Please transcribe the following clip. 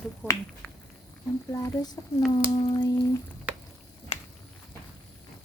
ทุกคน น้ำปลาด้วยสักหน่อย